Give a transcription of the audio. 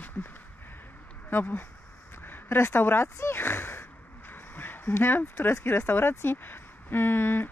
no, restauracji. Nie? W tureckiej restauracji.